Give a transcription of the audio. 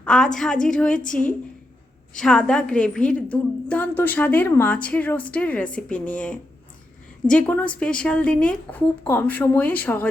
আজ হাজির হয়েছি সাদা গ্রেভির দুর্দান্ত স্বাদের মাছের রোস্টের রেসিপি নিয়ে। যে কোনো স্পেশাল দিনে খুব কম সময়ে সহজ।